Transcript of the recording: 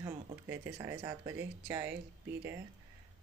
हम उठ गए थे 7:30 बजे, चाय पी रहे हैं।